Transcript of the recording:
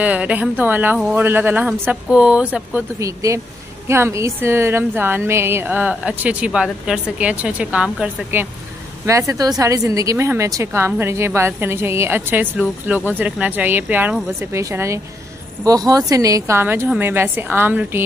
रहमतों वाला हो और अल्लाह ताला हम सबको तौफीक दे कि हम इस रमज़ान में अच्छी अच्छी इबादत कर सकें, अच्छे अच्छे काम कर सकें। वैसे तो सारी ज़िंदगी में हमें अच्छे काम करने चाहिए, इबादत करनी चाहिए, अच्छे सलूक लोगों से रखना चाहिए, प्यार मोहब्बत से पेश आना चाहिए। बहुत से नेक काम है जो हमें वैसे आम रूटीन।